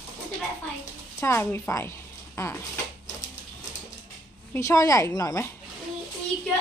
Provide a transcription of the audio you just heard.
มันจะแบบไฟ ใช่ มีไฟ มีช่อใหญ่อีกหน่อยไหม มีเยอะ